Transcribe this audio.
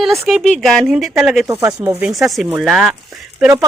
Tsinelas, kaibigan, hindi talaga ito fast moving sa simula. Pero pag